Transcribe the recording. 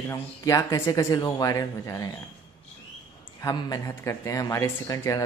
रहा हूँ क्या कैसे कैसे लोग वायरल हो जा रहे हैं यार। हम मेहनत करते हैं, हमारे सेकंड चैनल।